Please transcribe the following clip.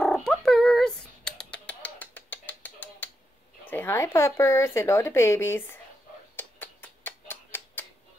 Puppers. Say hi, Puppers. Say hello to babies.